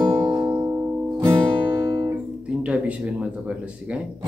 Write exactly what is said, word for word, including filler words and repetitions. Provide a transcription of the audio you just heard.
तिनवटा B seven मैले तपाईँहरूलाई सिकाएँ।